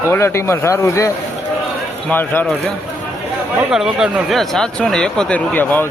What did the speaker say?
ક્વોલિટીમાં સારું છે, માલ સારો છે, બગાડ વગરનો છે. 771 રૂપિયા ભાવ.